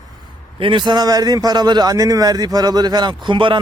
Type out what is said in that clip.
Benim sana verdiğim paraları, annenin verdiği paraları falan kumbaran.